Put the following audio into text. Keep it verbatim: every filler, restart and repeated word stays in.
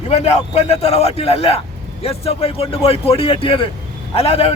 ഇവന്റെ അപ്പന്റെ തറവാട്ടിലല്ല S F I കൊണ്ടുപോയി കൊടികെട്ടിയത്. അല്ലാതെ.